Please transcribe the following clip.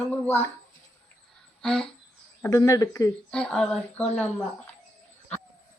അതൊന്ന് എടുക്ക്. അമ്മ.